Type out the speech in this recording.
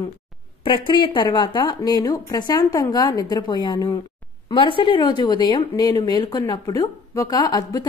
ప్రక్రియ తర్వాత నేను ప్రశాంతంగా నిద్రపోయాను. మరుసటి రోజు ఉదయం నేను మేల్కొన్నప్పుడు ఒక అద్భుత.